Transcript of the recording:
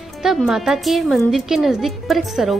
तब माता के मंदिर के नज़दीक पर एक सरोवर।